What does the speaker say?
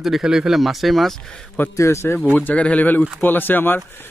দেখালো, এইফালে মাছে মাছ ভৰ্তি হৈছে বহুত জেগা দেখালো। এইফালে উৎপল আছে আমাৰ।